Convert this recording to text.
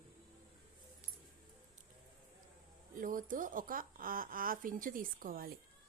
లోతు ఒక half inch తీసుకోవాలి.